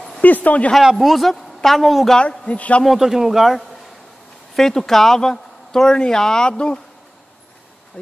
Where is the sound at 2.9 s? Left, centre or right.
Centre.